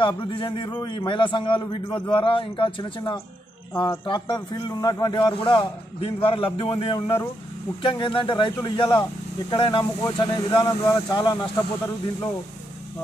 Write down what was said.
అభివృద్ధి చెందిర్రు. ఈ మహిళా సంఘాలు వీటి ద్వారా ఇంకా చిన్న చిన్న ట్రాక్టర్ ఫీల్డ్ ఉన్నటువంటి వారు కూడా దీని ద్వారా లబ్ధి పొంది ఉన్నారు. ముఖ్యంగా ఏంటంటే రైతులు ఇవాళ ఎక్కడైనా అమ్ముకోవచ్చు అనే విధానం ద్వారా చాలా నష్టపోతారు. దీంట్లో.